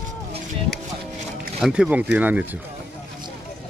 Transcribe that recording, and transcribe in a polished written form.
An thi vong tina ni chu.